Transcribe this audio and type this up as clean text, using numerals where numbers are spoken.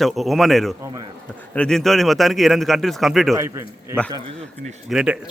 Oman air. Oman air. దీంతో మొత్తానికి 8 countries complete. అయిపోయింది, 8 countries finish. Great.